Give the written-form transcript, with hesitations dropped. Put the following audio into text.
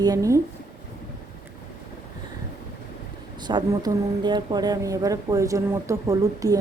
নিই। স্বাদ মতো নুন দেওয়ার পরে আমি এবারে প্রয়োজন মতো হলুদ দিয়ে।